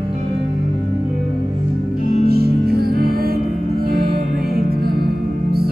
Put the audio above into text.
Shekinah glory comes.